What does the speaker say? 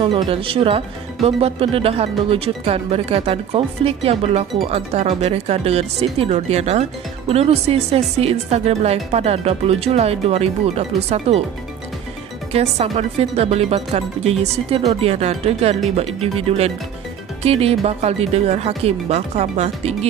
Solo dan Shura membuat pendedahan mengejutkan berkaitan konflik yang berlaku antara mereka dengan Siti Nordiana menerusi sesi Instagram Live pada 20 Julai 2021. Kes saman fitnah melibatkan penyanyi Siti Nordiana dengan 5 individu lain kini bakal didengar Hakim Mahkamah Tinggi.